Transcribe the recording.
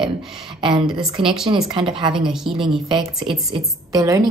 And this connection is kind of having a healing effect. They're learning.